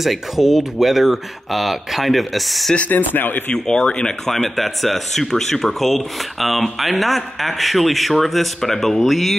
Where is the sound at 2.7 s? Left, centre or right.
Left.